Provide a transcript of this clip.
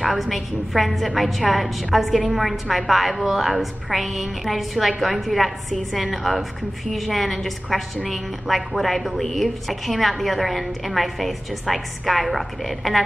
I was making friends at my church. I was getting more into my Bible. I was praying. And I just feel like going through that season of confusion and just questioning like what I believed, I came out the other end and my faith just like skyrocketed. And that's